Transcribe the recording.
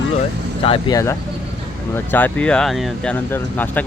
आहे चाय पियाला. मला चाय पिऊया आणि त्यानंतर नाश्ता.